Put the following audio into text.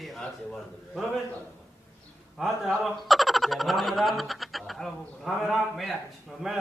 હા, તે વાંધો નહીં. બરોબર? હા, તે હાલો. રામ રામ. હાલો. રામ રામ. મળ્યા પછી. મળ્યા.